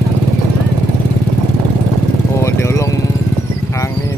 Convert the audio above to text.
โอ้เดี๋ยวลง ทางนี้